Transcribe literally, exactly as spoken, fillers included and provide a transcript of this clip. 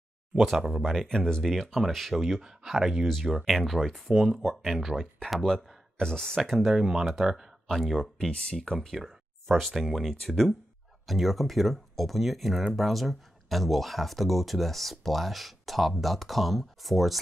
What's up everybody? In this video, I'm gonna show you how to use your Android phone or Android tablet as a secondary monitor on your P C computer. First thing we need to do, on your computer, open your internet browser and we'll have to go to the splashtop dot com forward.